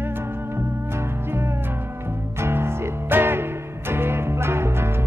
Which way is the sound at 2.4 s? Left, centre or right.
Right.